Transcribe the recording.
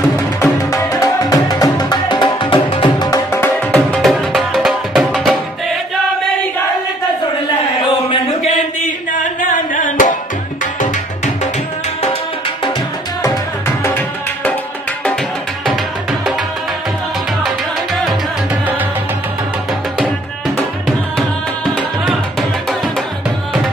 تے جا میری گل تے سن لے، او مینوں کہندی نا، نا، نا، نا۔